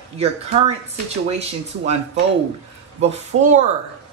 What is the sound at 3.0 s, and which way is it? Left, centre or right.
Speech, centre.